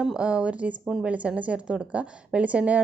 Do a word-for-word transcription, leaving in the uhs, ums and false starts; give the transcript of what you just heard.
ഒരു ടീസ്പൂൺ വെളിച്ചെണ്ണ ചേർത്ത് കൊടുക്കുക. വെളിച്ചെണ്ണയാണ്.